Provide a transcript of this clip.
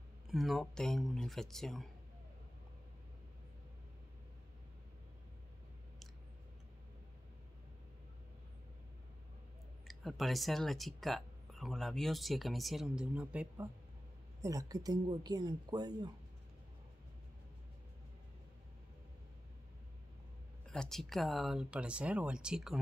No tengo una infección. Al parecer la chica, o la biopsia que me hicieron de una pepa, de las que tengo aquí en el cuello. La chica al parecer, o el chico,